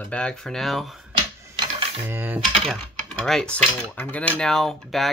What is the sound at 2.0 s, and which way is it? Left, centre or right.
Speech, centre.